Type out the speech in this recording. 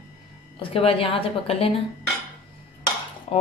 उसके बाद यहाँ से पकड़ लेना।